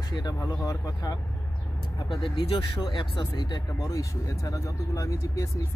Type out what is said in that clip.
এটা ভালো হওয়ার কথা। আপনাদের নিজস্ব অ্যাপস আছে, এটা একটা বড় ইস্যু। এছাড়া যতগুলো আমি জিপিএস নিছি।